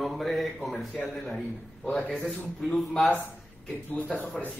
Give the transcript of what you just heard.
Nombre comercial de la harina. O sea, que ese es un plus más que tú estás ofreciendo.